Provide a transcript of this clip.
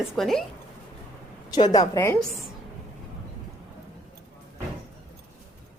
చేసుకొని చూద్దాం ఫ్రెండ్స్.